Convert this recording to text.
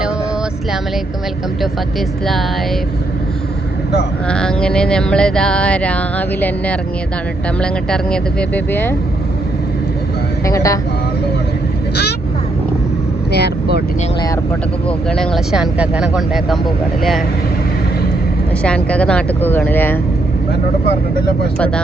Hello, അസ്സലാമു അലൈക്കും. Welcome to Fathi's life. അങ്ങനെ നമ്മളിതാ രാവിലെ തന്നെ ഇറങ്ങിയതാണ് കേട്ടോ. നമ്മളെങ്ങോട്ട് ഇറങ്ങിയത് ബേബിയെ? എങ്ങട്ടാ? എയർപോർട്ട്. ഞങ്ങൾ എയർപോർട്ടൊക്കെ പോകുകയാണ്. ഞങ്ങളെ ഷാൻകാക്കാനെ കൊണ്ടേക്കാൻ പോവുകയാണ് അല്ലേ? ഷാൻകാക്ക നാട്ടിൽ പോവുകയാണ് അല്ലേ? അപ്പം അതാ.